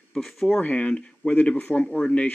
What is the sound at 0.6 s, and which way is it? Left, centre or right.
Speech, left.